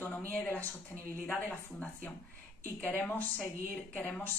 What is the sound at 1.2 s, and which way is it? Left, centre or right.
Speech, left.